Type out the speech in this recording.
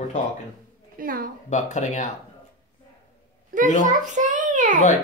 We're talking. No. About cutting out. Then stop saying it. Right.